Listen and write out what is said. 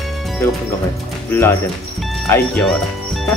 배고픈가 봐요. 물 나와야. 아이 귀여워라.